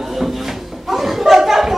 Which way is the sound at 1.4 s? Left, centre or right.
Centre.